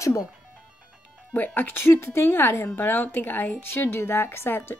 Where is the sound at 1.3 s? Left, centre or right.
Left.